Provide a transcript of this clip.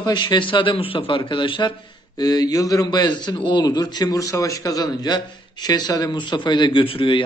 Şehzade Mustafa arkadaşlar Yıldırım Bayezid'in oğludur. Timur savaşı kazanınca Şehzade Mustafa'yı da götürüyor.